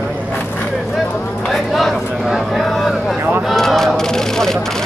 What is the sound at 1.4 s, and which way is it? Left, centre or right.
Speech, centre.